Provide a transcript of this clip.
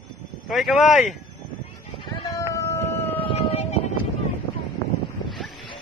Kaway kaway! Hello!